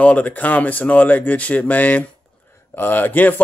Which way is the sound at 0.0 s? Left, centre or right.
Left.